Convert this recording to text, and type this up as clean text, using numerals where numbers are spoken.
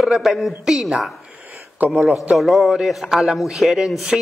Repentina, como los dolores a la mujer.